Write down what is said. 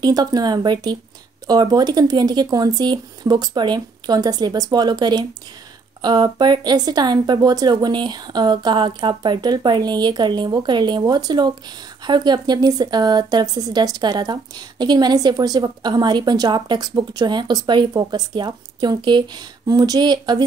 15 of November थी और बहुत ही कंफ्यूजन थी कि कौन सी बुक्स पढ़ें, कौन सा सिलेबस फॉलो करें। पर ऐसे टाइम पर बहुत से लोगों ने कहा कि आप फेडरल पढ़ लें, ये कर लें, वो कर लें। बहुत से लोग, हर कोई अपनी अपनी तरफ से सजेस्ट कर रहा था, लेकिन मैंने सिर्फ और सिर्फ हमारी पंजाब टेक्स्ट बुक जो है उस पर ही फोकस किया, क्योंकि मुझे अभी।